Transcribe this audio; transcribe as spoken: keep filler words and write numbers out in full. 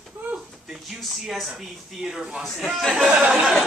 The U C S B Theater of Los Angeles.